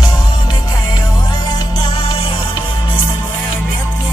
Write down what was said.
Убегаю, улетаю, я с тобой обед.